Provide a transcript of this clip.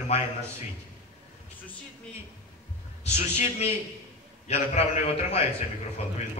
Немає на світі. Сусід мій, я неправильно його тримаю, цей мікрофон, бо він.